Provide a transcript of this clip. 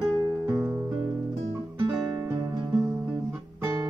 (no speech)